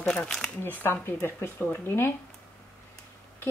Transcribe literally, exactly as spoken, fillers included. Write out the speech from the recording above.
Per gli stampi per quest'ordine.